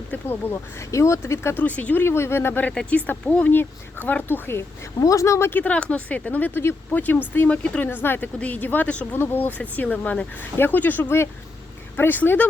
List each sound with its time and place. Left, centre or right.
0.1 s speech: left
0.8 s speech: left
1.6 s speech: centre
2.0 s speech: left
4.9 s speech: left
5.5 s speech: centre
8.0 s speech: left